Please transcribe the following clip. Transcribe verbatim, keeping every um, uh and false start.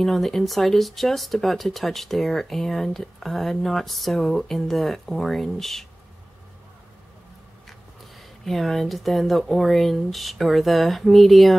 On the inside is just about to touch there, and uh, not so in the orange. And then the orange, or the medium.